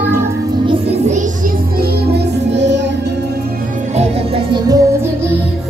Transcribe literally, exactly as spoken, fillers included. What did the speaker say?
И слезы счастливый смех. Этот праздник удивится.